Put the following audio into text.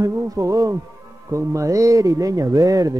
En un fogón con madera y leña verde.